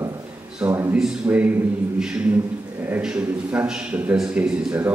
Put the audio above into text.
So in this way, we shouldn't actually touch the test cases at all.